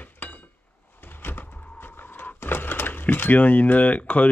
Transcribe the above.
Dükkan yine kar.